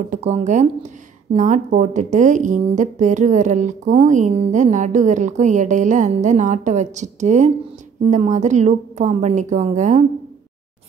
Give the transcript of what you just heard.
போட்டுக்கோங்க. நாட் போட்டுட்டு இந்த பெருவிரலுக்கும் இந்த நடு விரலுக்கும் இடையில அந்த நாட்டை வச்சுட்டு இந்த மாதிரி லூப் ஃபார்ம் பண்ணிக்கோங்க.